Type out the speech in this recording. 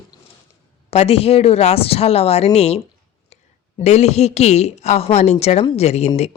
17 రాష్ట్రాల వారిని ఢిల్లీకి ఆహ్వానించడం జరిగింది.